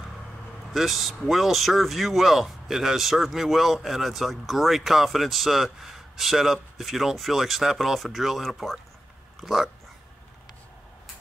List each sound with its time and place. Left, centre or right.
0.7 s speech: centre